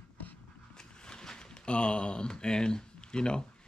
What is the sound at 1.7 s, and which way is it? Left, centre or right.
Speech, left.